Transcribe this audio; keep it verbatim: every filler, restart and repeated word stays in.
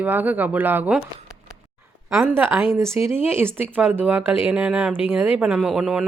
கபூலாகும். அந்த ஐந்து சிறிய இஸ்திக்ஃபார் துவாக்கள் என்னென்ன அப்படிங்கிறத இப்போ நம்ம ஒன்று ஒன்றா.